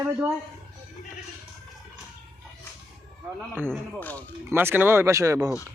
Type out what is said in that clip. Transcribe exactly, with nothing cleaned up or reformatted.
হুম। মাঝখানে বা ওই পাশে বহক।